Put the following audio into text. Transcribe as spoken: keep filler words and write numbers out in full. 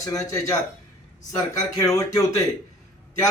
आरक्षणाच्या ह्याच्यात सरकार खेळवत ठेवते. त्या.